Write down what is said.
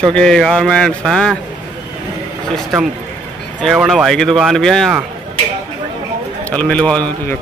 के गारमेंट्स हैं सिस्टम। एक अपने भाई की दुकान भी है यहाँ, चल मिलवा दूँ तुझे।